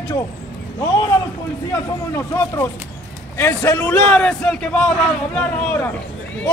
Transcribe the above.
Ahora los policías somos nosotros. El celular es el que va a hablar ahora.